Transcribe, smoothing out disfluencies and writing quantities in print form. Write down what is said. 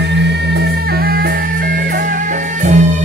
(no speech)